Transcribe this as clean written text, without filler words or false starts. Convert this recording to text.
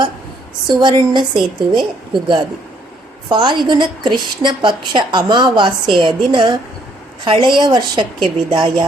ಸುವರ್ಣ ಸೇತುವೆ ಯುಗಾದಿ. ಫಾಲ್ಗುಣ ಕೃಷ್ಣ ಪಕ್ಷ ಅಮಾವಾಸ್ಯೆಯ ದಿನ ಹಳೆಯ ವರ್ಷಕ್ಕೆ ವಿದಾಯ.